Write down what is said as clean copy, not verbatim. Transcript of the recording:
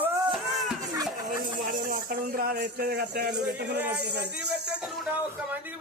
అక్కడ ఉండరా ఎట్లేదు కట్టా నువ్వు పెట్టుకుని మంచిది. మందికి పెట్టండి, 101 మందికి.